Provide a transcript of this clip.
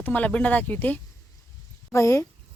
तुम्हाला बिंडा दाखवते. हे.